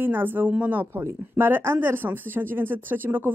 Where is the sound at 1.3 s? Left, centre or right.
Right.